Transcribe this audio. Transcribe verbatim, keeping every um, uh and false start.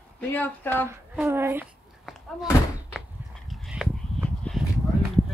See you after. Alright. Come on.